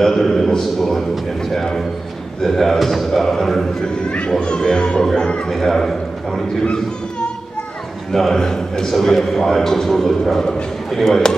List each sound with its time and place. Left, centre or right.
0.0 s a man's voice: centre
3.8 s a man's voice: centre
5.5 s a man's voice: centre
6.6 s a child's voice: centre
8.1 s a man's voice: centre